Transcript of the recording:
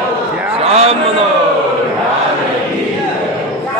Shyam Manohar.